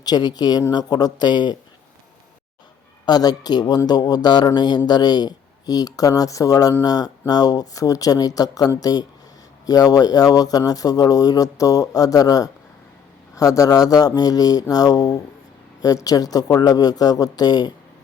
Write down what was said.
ಎಚ್ಚರಿಕೆಯನ್ನು ಕೊಡುತ್ತೆ. ಅದಕ್ಕೆ ಒಂದು ಉದಾಹರಣೆ ಎಂದರೆ, ಈ ಕನಸುಗಳನ್ನು ನಾವು ಸೂಚನೆ ತಕ್ಕಂತೆ ಯಾವ ಯಾವ ಕನಸುಗಳು ಇರುತ್ತೋ ಅದರಾದ ಮೇಲೆ ನಾವು ಎಚ್ಚೆತ್ತುಕೊಳ್ಳಬೇಕಾಗುತ್ತೆ.